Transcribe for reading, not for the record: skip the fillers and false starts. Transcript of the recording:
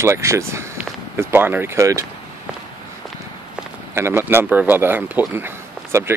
Lectures is binary code and a number of other important subjects.